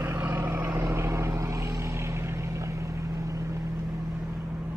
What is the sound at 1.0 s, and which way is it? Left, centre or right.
Vehicle, right.